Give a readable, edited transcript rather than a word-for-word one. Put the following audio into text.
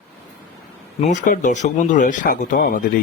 নমস্কার দর্শক বন্ধুরা, স্বাগত আমাদের এই।